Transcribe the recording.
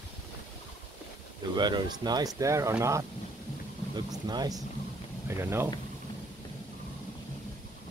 The weather is nice there or not. Looks nice. I don't know.